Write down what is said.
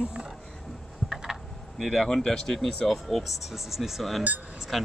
Nee, der Hund, der steht nicht so auf Obst. Das ist nicht so ein, ist kein